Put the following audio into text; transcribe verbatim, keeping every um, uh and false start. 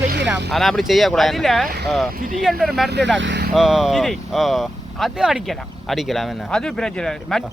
செய்யலாம். ஆனால் அப்படி செய்யக்கூடாது. அதுல ஓ திதி என்ற ஒரு மருந்து டாக்டர். ஓ திதி. ஓ அது அடிக்கலாம். அடிக்கலாம் என்ன? அது பிரச்சனை இல்லை.